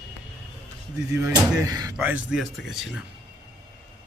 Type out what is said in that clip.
দিদি বাড়িতে পায়েস দিয়ে আসতে গেছিলাম।